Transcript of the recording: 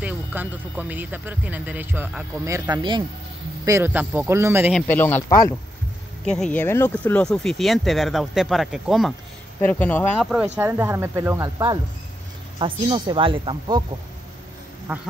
Buscando su comidita, pero tienen derecho a comer también. Pero tampoco no me dejen pelón al palo. Que se lleven lo suficiente, ¿verdad usted? Para que coman. Pero que no van a aprovechar en dejarme pelón al palo. Así no se vale tampoco. Ajá.